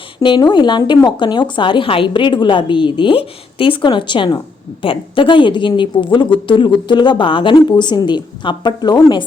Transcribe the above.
నేను ఇలాంటి మొక్కని ఒకసారి హైబ్రిడ్ గులాబీ ఇది తీసుకొని వచ్చాను. పెద్దగా ఎదిగింది, పువ్వులు గుత్తులు గుత్తులుగా బాగానే పూసింది. అప్పట్లో.